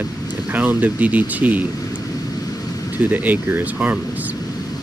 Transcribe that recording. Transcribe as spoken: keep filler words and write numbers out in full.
A pound of D D T to the acre is harmless.